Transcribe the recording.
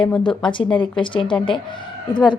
ముందు మా చిన్న రిక్వెస్ట్ ఏంటంటే, ఇదివరకు